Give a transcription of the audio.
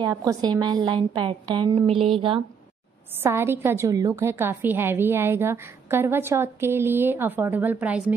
आपको same line pattern मिलेगा। साड़ी का जो लुक है काफ़ी हैवी आएगा। करवा चौथ के लिए अफोर्डेबल प्राइस में।